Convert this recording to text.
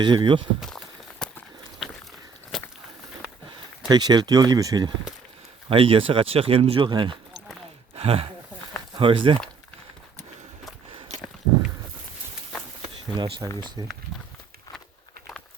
Bir yol. Tek şeritli yol gibi söyleyeyim. Ayı gelse kaçacak yerimiz yok yani. O yüzden şöyle aşağı göstereyim.